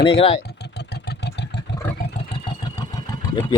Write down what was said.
นี่ก็ได้ เดี๋ยวเปลี่ยน